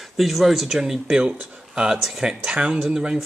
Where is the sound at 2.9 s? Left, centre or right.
Centre.